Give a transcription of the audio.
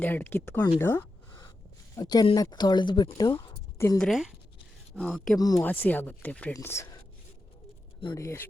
ಎರಡು ಕಿತ್ಕೊಂಡು ಚೆನ್ನಾಗಿ ತೊಳೆದ್ಬಿಟ್ಟು ತಿಂದರೆ ಕೆಮ್ಮು ವಾಸಿ ಆಗುತ್ತೆ ಫ್ರೆಂಡ್ಸ್. ನೋಡಿ ಎಷ್ಟು.